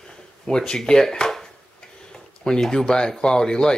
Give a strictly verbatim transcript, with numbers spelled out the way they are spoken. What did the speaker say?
what you get when you do buy a quality light.